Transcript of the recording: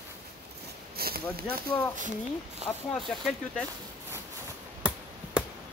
On va bientôt avoir fini. Après, on va faire quelques tests.